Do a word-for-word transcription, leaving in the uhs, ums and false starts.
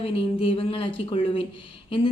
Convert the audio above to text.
ദൈവങ്ങളാക്കിക്കൊള്ളുവിൻ എന്ന്.